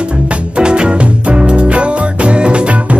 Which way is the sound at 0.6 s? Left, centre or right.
Right.